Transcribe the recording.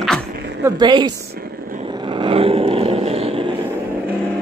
The bass.